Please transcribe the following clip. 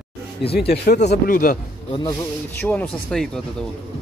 Извините, а что это за блюдо? Из чего оно состоит, вот это вот?